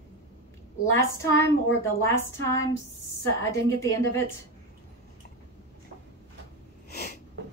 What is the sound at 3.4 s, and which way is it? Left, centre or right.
Speech, centre.